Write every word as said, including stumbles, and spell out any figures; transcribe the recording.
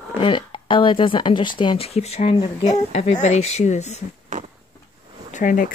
And Ella doesn't understand. She keeps trying to get everybody's shoes. Trying to